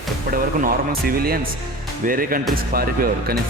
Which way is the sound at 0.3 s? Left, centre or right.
Right.